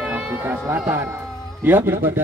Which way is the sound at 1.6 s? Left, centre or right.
Right.